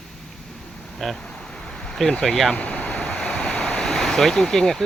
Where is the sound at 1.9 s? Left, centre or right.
Centre.